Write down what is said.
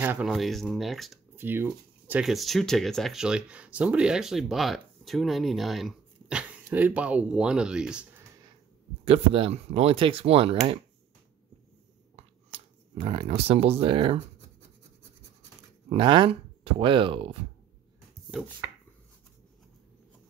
Happen on these next few tickets. Two tickets, actually. Somebody actually bought $2.99. They bought one of these. Good for them. It only takes one, right? All right, no symbols there. 9, 12. Nope.